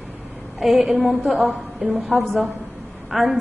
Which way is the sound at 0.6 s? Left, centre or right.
Centre.